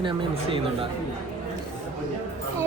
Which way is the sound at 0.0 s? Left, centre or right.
Centre.